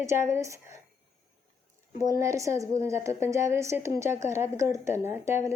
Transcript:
ज्यावेळेस बोलणारे सहज बोलून जातात, पण ज्यावेळेस ते तुमच्या घरात घडतं ना, त्यावेळेस.